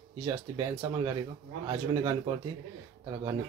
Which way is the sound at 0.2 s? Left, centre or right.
Centre.